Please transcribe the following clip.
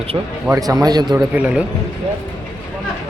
వాటికి సంబంధించిన దూడపిల్లలు.